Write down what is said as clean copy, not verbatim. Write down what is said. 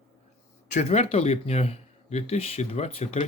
4 липня 2023.